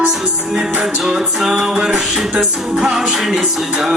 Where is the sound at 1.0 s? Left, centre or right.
Centre.